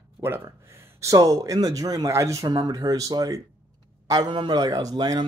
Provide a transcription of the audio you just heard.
Whatever. So in the dream, like I just remembered her just like, I remember like I was laying on